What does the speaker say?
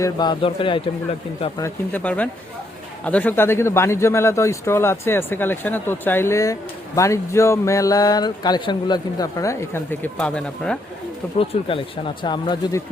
বা দরকারি আইটেমগুলো কিন্তু আপনারা কিনতে পারবেন। আর দর্শক, তাদের কিন্তু বাণিজ্য মেলা তো স্টল আছে এসএ কালেকশনে, তো চাইলে বাণিজ্য মেলার কালেকশনগুলো কিন্তু আপনারা এখান থেকে পাবেন আপনারা। তো প্রচুর কালেকশন। আচ্ছা, আমরা যদি একটু